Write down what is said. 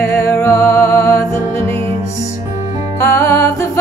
Are the lilies of the